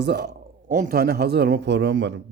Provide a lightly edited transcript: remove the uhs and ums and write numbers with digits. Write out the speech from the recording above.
10 tane hazır arama programı var.